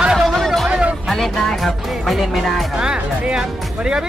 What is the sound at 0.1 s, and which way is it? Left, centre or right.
Music, centre.